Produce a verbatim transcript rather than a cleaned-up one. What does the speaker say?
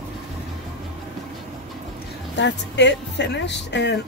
That's it finished, and